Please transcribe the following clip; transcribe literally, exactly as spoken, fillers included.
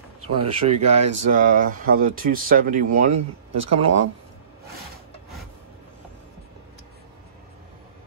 Just wanted to show you guys uh, how the two seventy-one is coming along.